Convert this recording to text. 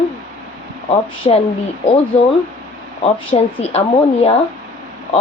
Option B ozone, option C ammonia.